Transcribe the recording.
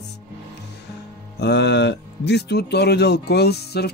These two toroidal coils serve